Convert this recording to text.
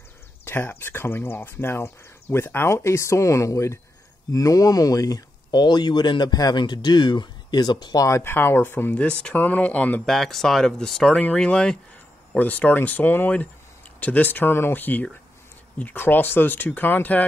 Taps coming off. Now, without a solenoid, normally all you would end up having to do is apply power from this terminal on the back side of the starting relay or the starting solenoid to this terminal here. You'd cross those two contacts.